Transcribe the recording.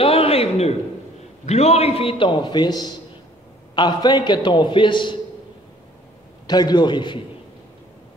L'heure est venue. Glorifie ton Fils, afin que ton Fils te glorifie.